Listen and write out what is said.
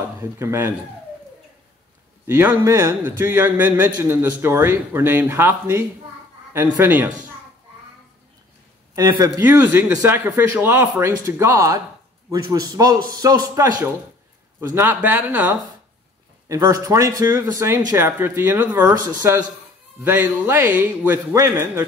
Had commanded. The young men, the two young men mentioned in the story, were named Hophni and Phinehas. And if abusing the sacrificial offerings to God, which was so, so special, was not bad enough, in verse 22 of the same chapter, at the end of the verse, it says, they lay with women. They're